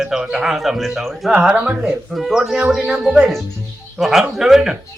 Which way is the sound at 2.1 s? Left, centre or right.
Centre.